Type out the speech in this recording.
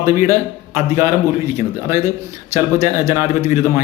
പദവിയുടെ അധികാരം പോലും ഇരിക്കുന്നത്. അതായത് ചിലപ്പോൾ ജനാധിപത്യ വിരുദ്ധമായി.